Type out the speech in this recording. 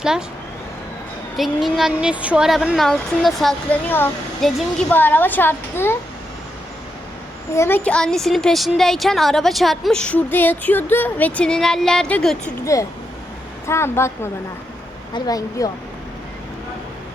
Zengin annesi şu arabanın altında saklanıyor. Dediğim gibi araba çarptı. Demek ki annesinin peşindeyken araba çarpmış, şurada yatıyordu. Veterinerler de götürdü. Tamam, bakma bana. Hadi ben gidiyorum.